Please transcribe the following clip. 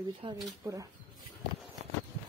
ବିଛା ପୁରା।